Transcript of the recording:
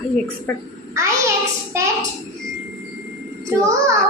I expect throughout.